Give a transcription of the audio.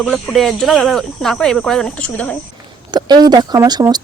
ওগুলো ফুটে যাওয়ার জন্য এবার না করে এবার করার অনেকটা সুবিধা হয়। তো এই দেখো আমার সমস্ত।